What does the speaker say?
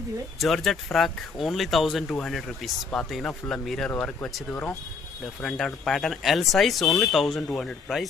Georgette frock only 1200 rupees. பார்த்தீங்கன்னா ஃபுல்லாக mirror work வச்சது வரும். டிஃப்ரெண்டான pattern, L size, only 1200 price.